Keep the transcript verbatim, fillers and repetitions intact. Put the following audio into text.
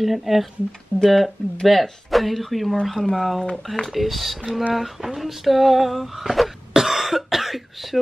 Jullie zijn echt de best. Een hele goede morgen allemaal. Het is vandaag woensdag. Ik heb zo